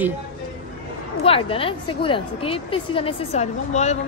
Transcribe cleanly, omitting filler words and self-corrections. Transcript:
Guarda, né? Segurança, que precisa, necessário. Vambora, vamos.